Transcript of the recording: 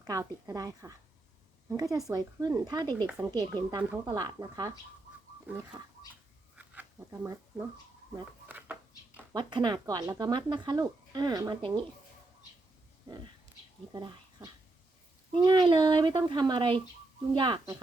กาวติดก็ได้ค่ะ มันก็จะสวยขึ้นถ้าเด็กๆสังเกตเห็นตามท้องตลาดนะคะ นี่ค่ะ แล้วก็มัดเนาะมัด วัดขนาดก่อนแล้วก็มัดนะคะลูกมัดอย่างนี้ นี่ก็ได้ค่ะ ง่ายๆเลยไม่ต้องทำอะไรยุ่งยากนะคะ